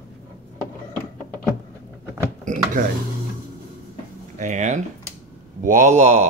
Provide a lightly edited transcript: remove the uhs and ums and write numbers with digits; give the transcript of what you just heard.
Okay. And voila.